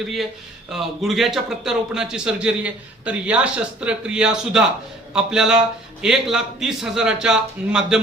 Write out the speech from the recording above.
आहे, गुडघ्याच्या प्रत्यारोपणाची सर्जरी आहे. तर या शस्त्रक्रिया सुद्धा आपल्याला 1,30,000च्या माध्यमातून.